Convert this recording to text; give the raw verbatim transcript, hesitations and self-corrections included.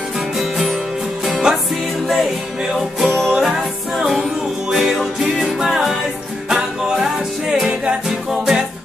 Vacilei, meu coração doeu demais. Agora chega de conversa.